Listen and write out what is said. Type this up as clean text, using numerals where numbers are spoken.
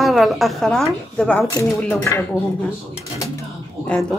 الأخرى دابا عاوتاني ولاو جابوهم هادو.